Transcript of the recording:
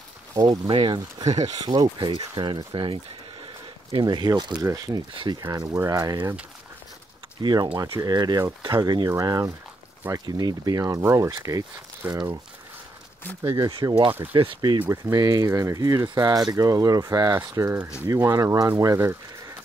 Old man, slow pace kind of thing. In the heel position, you can see kind of where I am. You don't want your Airedale tugging you around like you need to be on roller skates. So I figure she'll walk at this speed with me. Then if you decide to go a little faster, if you want to run with her,